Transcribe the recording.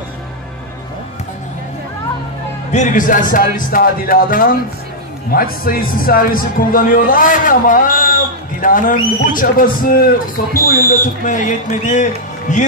Bir güzel servis daha Dila'dan. Maç sayısı servisi kullanıyorlar ama Dila'nın bu çabası topu oyunda tutmaya yetmedi.